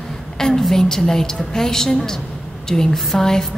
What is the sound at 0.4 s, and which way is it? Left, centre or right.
A woman's voice, centre.